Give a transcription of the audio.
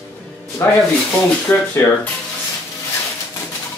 Because I have these foam strips here.